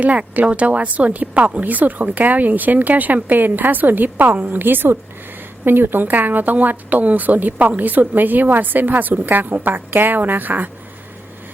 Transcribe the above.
Rack เราจะวัดส่วนที่ป่องที่สุดของแก้ว อย่างเช่นแก้วแชมเปญถ้าส่วนที่ป่องที่สุด มันอยู่ตรงกลางเราต้องวัดตรงส่วนที่ป่องที่สุดไม่ใช่วัดเส้นผ่าศูนย์กลางของปากแก้วนะคะ